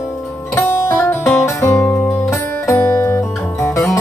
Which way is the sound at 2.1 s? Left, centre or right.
Left.